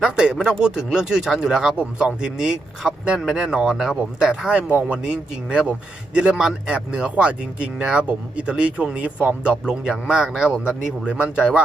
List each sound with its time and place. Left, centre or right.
0.0 s speech: centre
4.7 s speech: right